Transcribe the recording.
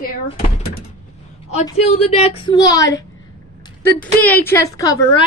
There. Until the next one, the VHS cover, right?